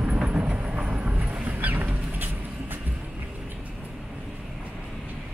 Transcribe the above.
(no speech)